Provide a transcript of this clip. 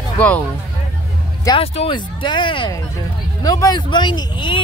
Bro, that store is dead. Nobody's buying.